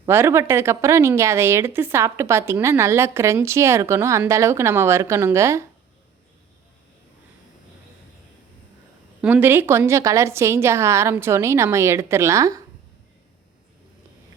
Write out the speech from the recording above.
வறுபட்டதுக்கப்புறம் நீங்கள் அதை எடுத்து சாப்பிட்டு பார்த்தீங்கன்னா நல்லா க்ரன்ச்சியாக இருக்கணும். அந்த அளவுக்கு நம்ம வறுக்கணுங்க. முந்திரி கொஞ்சம் கலர் சேஞ்ச் ஆக ஆரம்பித்தோடனே நம்ம எடுத்துடலாம்.